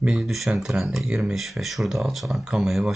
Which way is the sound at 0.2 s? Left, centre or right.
Centre.